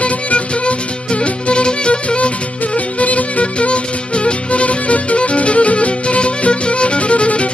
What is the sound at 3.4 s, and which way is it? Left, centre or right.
Music, left.